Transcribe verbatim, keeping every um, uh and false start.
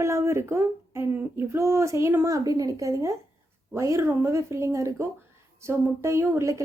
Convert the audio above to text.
இருக்கும். அண்ட் இவ்வளோ செய்யணுமா அப்படின்னு நினைக்காதீங்க, வயிறு ரொம்பவே ஃபில்லிங்காக இருக்கும். ஸோ முட்டையும் உருளைக்கிழங்கு.